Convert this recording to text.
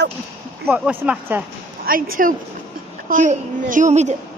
What's the matter? I'm too Do you want me to?